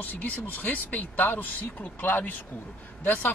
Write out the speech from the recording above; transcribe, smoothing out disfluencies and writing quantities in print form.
Conseguíssemos respeitar o ciclo claro e escuro. Dessa